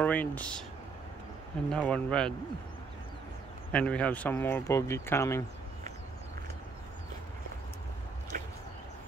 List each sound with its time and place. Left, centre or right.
0.0 s speech: centre
1.7 s speech: centre
3.7 s speech: centre
8.3 s a sound: right